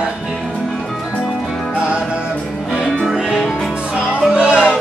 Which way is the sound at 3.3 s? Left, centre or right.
Centre.